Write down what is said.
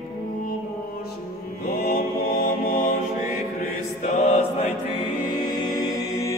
Допоможи Христа знайти.